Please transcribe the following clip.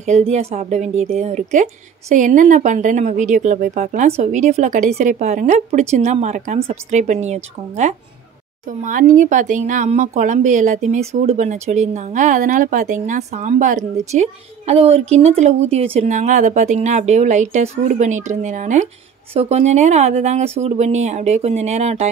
ஹெல்த்தியாக சாப்பிட வேண்டியதும் இருக்குது. ஸோ என்னென்ன பண்ணுறேன்னு நம்ம வீடியோக்குள்ளே போய் பார்க்கலாம். ஸோ வீடியோ ஃபுல்லாக கடைசி வரை பாருங்கள். பிடிச்சிருந்தா மறக்காமல் சப்ஸ்கிரைப் பண்ணி வச்சுக்கோங்க. ஸோ மார்னிங்கே பார்த்தீங்கன்னா அம்மா குழம்பு எல்லாத்தையுமே சூடு பண்ண சொல்லியிருந்தாங்க. அதனால் பார்த்தீங்கன்னா சாம்பார் இருந்துச்சு, அதை ஒரு கிண்ணத்தில் ஊற்றி வச்சுருந்தாங்க. அதை பார்த்தீங்கன்னா அப்படியே லைட்டாக சூடு பண்ணிகிட்டு இருந்தேன் நான். ஸோ கொஞ்ச நேரம் அதை தாங்க சூடு பண்ணி அப்படியே கொஞ்சம் நேரம் டைம்.